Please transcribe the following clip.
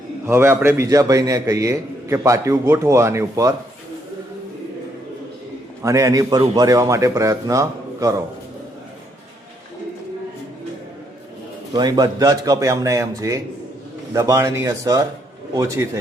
હવે આપણે બીજા ભાઈને કહીએ કે પાટિયું ગોઠવો આની ઉપર અને એની ઉપર ઊભા રહેવા માટે પ્રયત્ન કરો. તો અહીં બધા જ કપ એમને એમ છે, દબાણની અસર ઓછી થઈ.